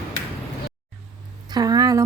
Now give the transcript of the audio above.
ค่ะแล้ว